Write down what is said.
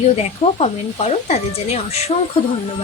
দেখো, কমেন্ট করো, তাদের জানাই অসংখ্য ধন্যবাদ।